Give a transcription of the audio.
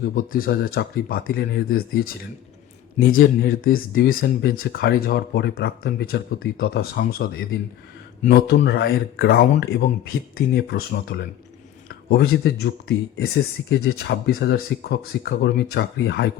32,000 চাকরি বাতিলের নির্দেশ দিয়েছিলেন। নিজের নির্দেশ ডিভিশন বেঞ্চে খারিজ হওয়ার পরে প্রাক্তন বিচারপতি তথা সাংসদ এদিন নতুন রায়ের গ্রাউন্ড এবং ভিত্তি নিয়ে প্রশ্ন তোলেন। অভিজিতের যুক্তি, এসএসসিকে যে 26,000 শিক্ষক শিক্ষাকর্মীর চাকরি হাইকোর্ট।